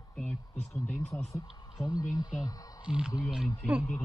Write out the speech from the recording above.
Das Kondenswasser vom Winter im Frühjahr entfernt wird.